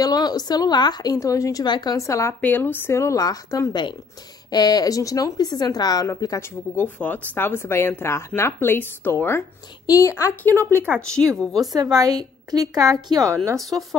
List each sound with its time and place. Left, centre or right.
0.0 s a woman's voice: left
1.1 s speech: left
1.6 s a woman's voice: left
2.0 s a woman's voice: left
2.4 s a woman's voice: left
4.5 s speech: left
6.0 s a woman's voice: left
6.7 s a woman's voice: left
9.8 s a woman's voice: left
11.1 s speech: centre
11.7 s a woman's voice: right
13.6 s speech: centre